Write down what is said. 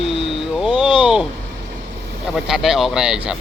โอ้ ยังไม่ทันได้ออกแรงครับ